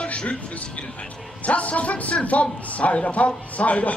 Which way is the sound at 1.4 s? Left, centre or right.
Left.